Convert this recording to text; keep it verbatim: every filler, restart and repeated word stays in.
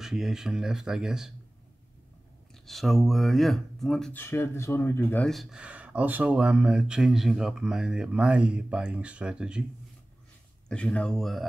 Left, I guess. So uh, yeah, wanted to share this one with you guys. Also, I'm uh, changing up my my buying strategy. As you know, uh,